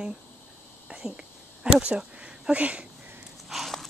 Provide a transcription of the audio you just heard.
I think. I hope so. Okay.